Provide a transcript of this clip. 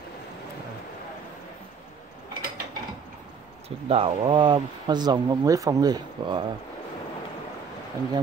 Trên đảo có Mắt Rồng có mấy phòng nghỉ của anh em.